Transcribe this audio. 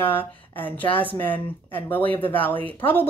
and jasmine and lily of the valley. Probably